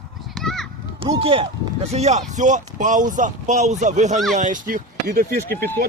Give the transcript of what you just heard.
Руки! Кажи я, все, пауза, пауза, виганяєш їх і до фішки підходиш.